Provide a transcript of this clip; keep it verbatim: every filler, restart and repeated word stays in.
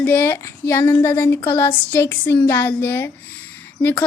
Yanında da Nicolas Jackson geldi. Nicolas